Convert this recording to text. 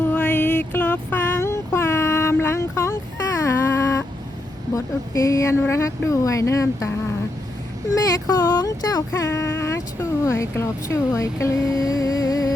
วยกลบฝังความหลังของข้า บทเพียนรักด้วยน้ำตา แม่ของเจ้าข้าช่วยกลบช่วยกลื